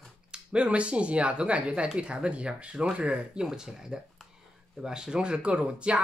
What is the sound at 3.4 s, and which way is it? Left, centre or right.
Speech, centre.